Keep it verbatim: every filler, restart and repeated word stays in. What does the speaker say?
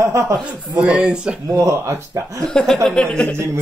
出演者。もう飽きた。もう人参。